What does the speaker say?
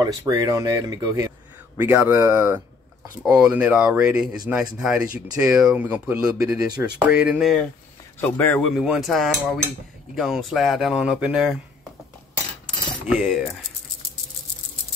Garlic spread on there. Let me go ahead. We got some oil in it already. It's nice and hot, as you can tell. We're gonna put a little bit of this here spread in there. So bear with me one time while you gonna slide that on up in there. Yeah.